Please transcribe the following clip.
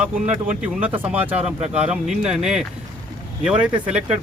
మాకున్నటువంటి ఉన్నత సమాచారం ప్రకారం నిన్ననే ఎవరైతే సెలెక్టెడ్